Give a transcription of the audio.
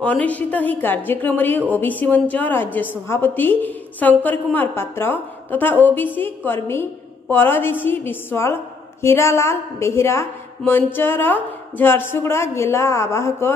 ଅନୁଷ୍ଠିତ ଏହି କାର୍ଯ୍ୟକ୍ରମରେ ଓବିସି ମଞ୍ଚ ରାଜ୍ୟ ସଭାପତି ଶଙ୍କର କୁମାର ପାତ୍ର ତଥା ଓବିସି କର୍ମୀ ପରଦେଶୀ ବିଶ୍ୱାଳ, ହୀରାଲାଲ ବେହେରା, ମଞ୍ଚର ଝାରସୁଗୁଡ଼ା ଜିଲ୍ଲା ଆବାହକ।